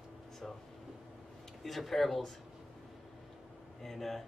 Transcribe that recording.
So these are parables, and